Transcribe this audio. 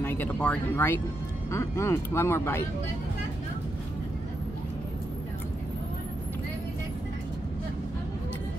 I get a bargain, right? One more bite.